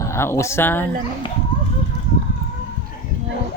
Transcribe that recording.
Ah, usa.